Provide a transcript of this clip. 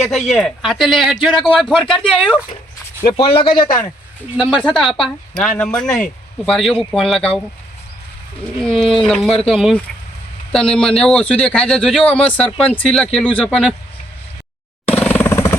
થઈ જાય. આ તે લે હેડજો ને, કોઈ ફોન કરી દે આવ્યું. એટલે ફોન લગાવજો તાને. નંબર છે તો આપા? ના, નંબર નહીં. ઉભા રહેજો, હું ફોન લગાવું. નંબર તો હું તને મને ઓછું દેખાય છે, જોજો, આમાં સરપંચ સી લખેલું છે પણ.